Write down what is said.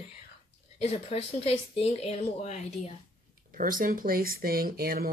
Is a person, place, thing, animal, or idea. Person, place, thing, animal,